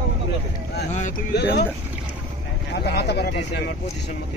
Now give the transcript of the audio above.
ইসলামের পজিশন মতো।